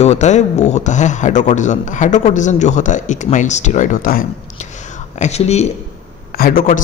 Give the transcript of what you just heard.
होता है वो होता है हाइड्रोकॉर्टिसोन। हाइड्रोकॉर्टिसोन जो होता है एक माइल्ड स्टेरॉइड होता है। Actually hydrocortisone.